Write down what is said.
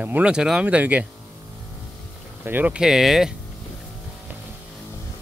물론 저렴합니다, 이게. 자, 요렇게.